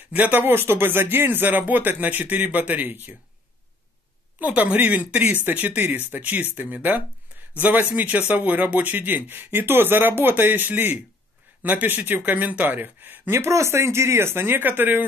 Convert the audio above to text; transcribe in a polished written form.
Для того, чтобы за день заработать на 4 батарейки. Ну, там гривен 300-400 чистыми, да? За 8-часовой рабочий день. И то заработаешь ли? Напишите в комментариях. Мне просто интересно, некоторые